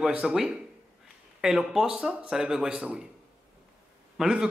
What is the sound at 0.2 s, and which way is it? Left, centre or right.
Speech, centre.